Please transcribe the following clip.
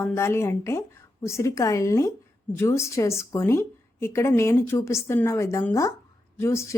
పొందాలి అంటే ఉసిరికాయల్ని జ్యూస్ చేసుకొని ఇక్కడ నేను చూపిస్తున్న విధంగా జ్యూస్.